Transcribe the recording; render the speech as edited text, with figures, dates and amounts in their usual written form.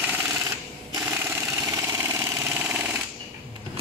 (no speech)